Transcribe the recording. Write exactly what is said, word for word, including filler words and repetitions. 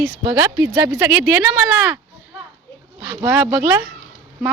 बघा, pizza pizza हे दे ना मला बाबा. बघला.